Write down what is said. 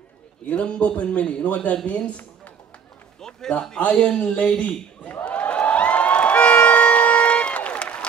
Irumbu Penmani. You know what that means? The Iron Lady.